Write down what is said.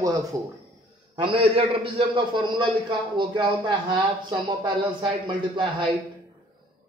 वो है 4। हमने एरिया ट्रेपेजियम का फॉर्मूला लिखा, वो क्या होता है? Half sum of parallel side multiply height.